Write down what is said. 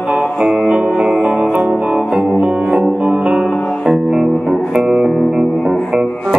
(no speech)